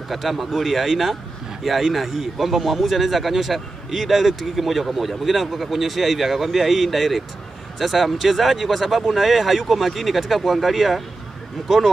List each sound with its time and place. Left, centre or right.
0.1 s speech: centre